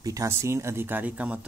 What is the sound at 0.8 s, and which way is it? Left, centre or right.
Speech, right.